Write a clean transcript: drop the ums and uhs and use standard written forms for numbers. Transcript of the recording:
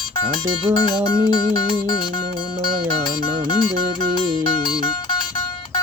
হাঁটব আমি মন আনন্দে রে।